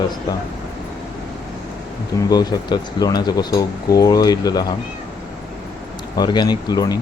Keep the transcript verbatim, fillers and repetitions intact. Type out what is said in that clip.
असता. तुम्ही बघू शकता लोण्याचो कसो गोळो इल्लेलो हा, ऑर्गॅनिक लोणी.